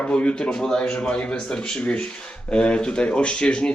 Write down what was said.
Bo jutro bodajże ma inwestor przywieźć tutaj ościeżnicę.